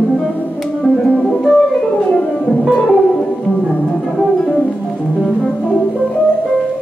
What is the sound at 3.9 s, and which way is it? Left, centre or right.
Music, centre.